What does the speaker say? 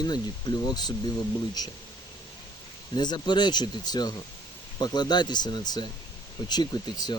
Іноді плювок собі в обличчя. Не заперечуйте цього, покладайтеся на це, очікуйте цього.